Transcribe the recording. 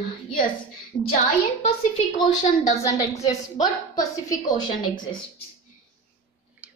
Yes, giant Pacific Ocean doesn't exist, but Pacific Ocean exists.